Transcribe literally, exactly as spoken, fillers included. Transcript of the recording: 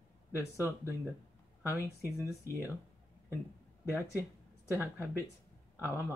They're sold during the Halloween season this year, and they actually still have quite a bit at Walmart.